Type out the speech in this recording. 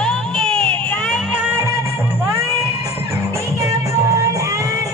Okay, flying card one, be careful and.